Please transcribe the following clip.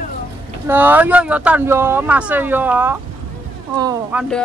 Lah yo yo tan yo Mas yo. Oh, kandhane.